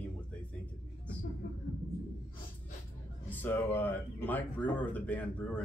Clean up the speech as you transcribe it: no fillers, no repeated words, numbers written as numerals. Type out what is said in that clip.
What they think it means. So Mike Brewer of the band Brewer.